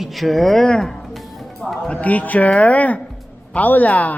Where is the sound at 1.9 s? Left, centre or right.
Left.